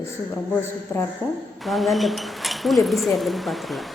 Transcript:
ரொம்ப சூப்பராக இருக்கும். வாங்க அந்த கூழ் எப்படி செய்கிறதுன்னு பார்த்துடலாம்.